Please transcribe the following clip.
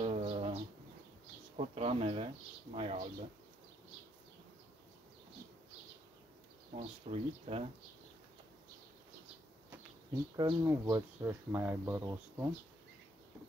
Scot ramele mai albe, construite, fiindcă nu văd să-și mai aibă rostul.